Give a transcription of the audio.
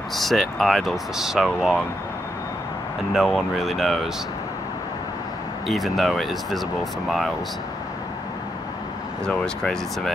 Sit idle for so long and no one really knows, even though it is visible for miles, is always crazy to me.